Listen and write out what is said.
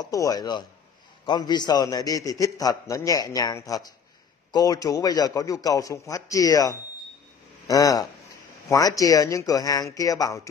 Tuổi rồi. Con Vision này đi thì thích thật, nó nhẹ nhàng thật. Cô chú bây giờ có nhu cầu xuống khóa chìa. Khóa chìa nhưng cửa hàng kia bảo.